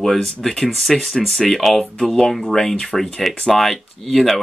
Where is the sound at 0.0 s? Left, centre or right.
Centre.